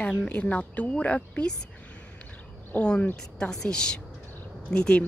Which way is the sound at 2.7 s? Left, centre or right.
Centre.